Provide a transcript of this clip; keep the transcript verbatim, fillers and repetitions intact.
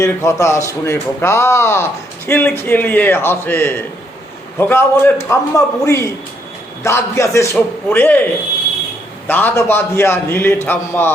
কথা শুনে খোকা খিলখিলিয়ে হাসে। খোকা বলে, ঠাম্মা বুড়ি দাঁত গেছে সব পড়ে, দাঁত বাঁধিয়া নিলে ঠাম্মা।